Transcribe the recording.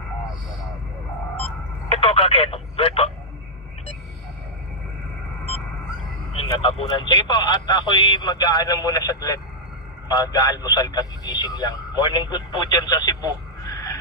Ito, Kaken. Go ahead po. Yun, natabunan. Sige po, at ako'y mag-aano muna saglit. Mag-aalmusal, kagigising lang. Morning good po dyan sa Cebu.